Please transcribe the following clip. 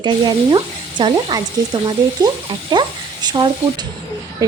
জানিও। চলো আজকে তোমাদেরকে একটা সরপুঁটি।